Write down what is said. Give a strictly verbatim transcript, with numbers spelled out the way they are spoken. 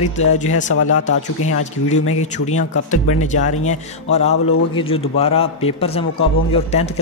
जो है सवालात आ चुके हैं आज की वीडियो में कि छुट्टियां कब तक बढ़ने जा रही हैं और आप लोगों के जो दोबारा पेपर्स हैं वो कब होंगे और टेंथ।